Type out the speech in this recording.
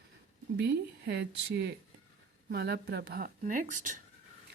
BHA, Malaprabha. Next.